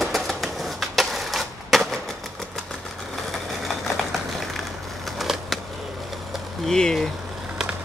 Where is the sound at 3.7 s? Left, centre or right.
Centre.